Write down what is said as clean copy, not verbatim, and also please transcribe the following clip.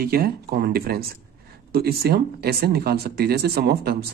क्या है? Common difference. तो इससे हम SN निकाल सकते हैं, जैसे सम ऑफ टर्म्स।